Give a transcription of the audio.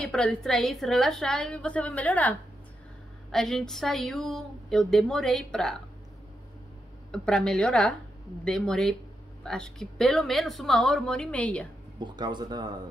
Pra distrair, se relaxar e você vai melhorar. A gente saiu, eu demorei pra melhorar. Demorei, acho que pelo menos uma hora, uma hora e meia. Por causa da.